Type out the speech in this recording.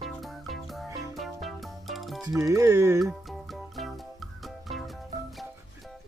J.